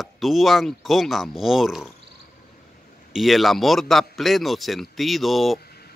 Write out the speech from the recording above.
Actúan con amor. Y el amor da pleno sentido.